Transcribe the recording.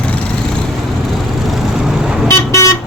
(no speech)